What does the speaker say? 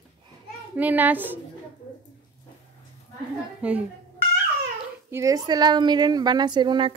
Nenas. Y de este lado, miren, van a hacer una